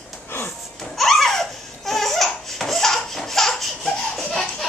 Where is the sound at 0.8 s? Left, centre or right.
Centre.